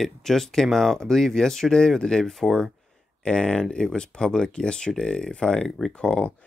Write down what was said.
It just came out, I believe, yesterday or the day before, and it was public yesterday, if I recall.